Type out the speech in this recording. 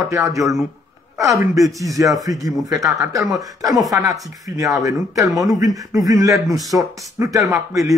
A dyòl nou. Pa vin betize an figi moun fè kaka. Tèlman, tèlman fanatik fini avè nou. Tèlman nou vin lèd, nou sòt. Nou tèlman ap rele.